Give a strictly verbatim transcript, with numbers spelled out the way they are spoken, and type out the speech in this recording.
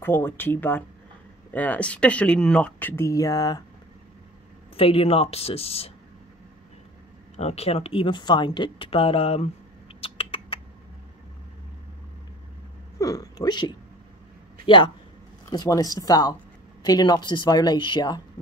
Quality, but uh, especially not the uh, Phalaenopsis. I cannot even find it, but um, hmm, where is she? Yeah, this one is the Phal. Phalaenopsis violacea.